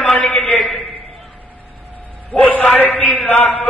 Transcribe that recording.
अंबानी की जेब में, वो 3.5 लाख।